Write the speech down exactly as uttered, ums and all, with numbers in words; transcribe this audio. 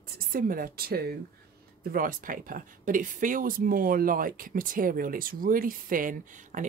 Similar to the rice paper, but it feels more like material. It's really thin and it